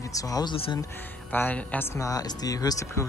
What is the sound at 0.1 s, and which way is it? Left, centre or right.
Speech, centre.